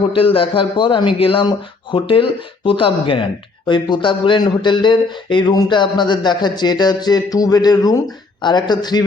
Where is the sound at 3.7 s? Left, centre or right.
Centre.